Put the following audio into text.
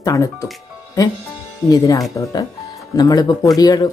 തണുത്തു. ഇനി ഇതിനകത്തോട്ട് നമ്മളിപ്പോൾ പൊടികൾ